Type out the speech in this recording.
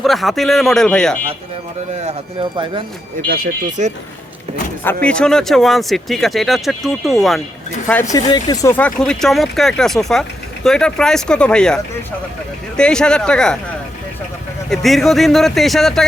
পুরো হাতিলের মডেল ভাইয়া। হাতিলের মডেলে হাতিলেও পাইবেন। এই পাশে টু সিট, আর পিছনে হচ্ছে ওয়ান সিট, ঠিক আছে। এটা হচ্ছে 2 2 1 5 সিটের একটি সোফা, খুবই চমৎকার একটা সোফা। তো এটার প্রাইস কত ভাইয়া? 23,000 টাকা। 23,000 টাকা। হ্যাঁ, 23,000 টাকা। দীর্ঘদিন ধরে 23,000 টাকা।